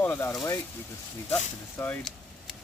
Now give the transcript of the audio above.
All of that away, we just leave that to the side.